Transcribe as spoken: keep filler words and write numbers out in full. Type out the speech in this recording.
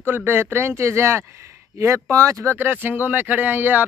बिल्कुल बेहतरीन चीज़ें हैं। ये पांच बकरे सिंगों में खड़े हैं, ये आप।